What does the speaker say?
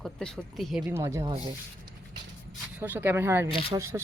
করতে সত্যি হেভি মজা হবে। সরষে ক্যামেরা আসবি না, সর।